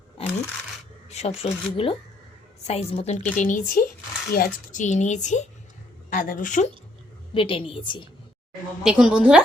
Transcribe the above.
আমি সব সবজিগুলো সাইজ মতন কেটে নিয়েছি, পেঁয়াজ কুচিয়ে নিয়েছি, আদা রসুন বেটে নিয়েছি। দেখুন বন্ধুরা।